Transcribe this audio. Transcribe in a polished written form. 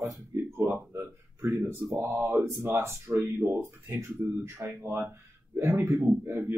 Most people get caught up in the prettiness of, oh, it's a nice street, or it's potential there's a train line. How many people have you